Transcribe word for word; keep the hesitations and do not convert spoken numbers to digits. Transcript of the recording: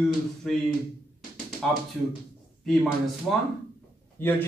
three, up to p minus one. Your